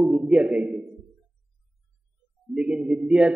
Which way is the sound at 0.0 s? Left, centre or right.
Centre.